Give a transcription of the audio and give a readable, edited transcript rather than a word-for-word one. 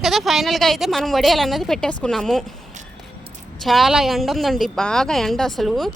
కదా ఫైనల్గా అయితే మనం వడియాలు అన్నది పెట్టేసుకున్నాము. చాలా ఎండ ఉందండి, బాగా ఎండ అసలు.